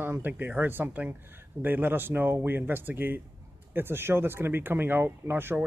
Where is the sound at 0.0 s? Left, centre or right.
Right.